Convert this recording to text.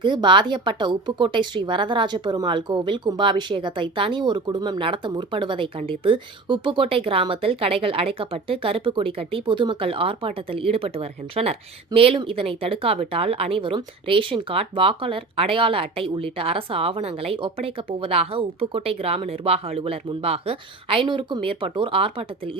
பாதியப்பட்ட உப்புக்கோட்டை ஸ்ரீ வரதராஜ பெருமாள் கோவில் கும்பாபிஷேகத்தை தனி ஒரு குடும்பம் நடத்த முற்படுவதை கண்டித்து உப்புக்கோட்டை கிராமத்தில் கடைகள் அடைக்கப்பட்டு கருப்பு கொடி கட்டி பொதுமக்கள் ஆர்ப்பாட்டத்தில் ஈடுபட்டு வருகின்றனர். மேலும் இதனை தடுக்காவிட்டால் அனைவரும் ரேஷன் கார்டு, வாக்காளர் அடையாள அட்டை உள்ளிட்ட அரசு ஆவணங்களை ஒப்படைக்கப் போவதாக உப்புக்கோட்டை கிராம நிர்வாக அலுவலர் முன்பாக 500க்கும் மேற்பட்டோர் ஆர்ப்பாட்டத்தில்.